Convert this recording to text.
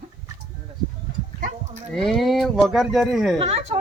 એ વગર જરી હે.